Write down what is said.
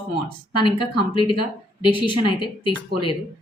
Wands. తను ఇంకా కంప్లీట్గా డెసిషన్ అయితే తీసుకోలేదు.